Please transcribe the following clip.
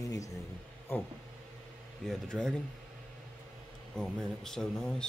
Anything. Oh, yeah, the dragon. Oh man, it was so nice.